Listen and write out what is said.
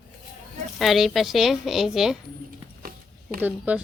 আর এই পাশে এই যে দুধ।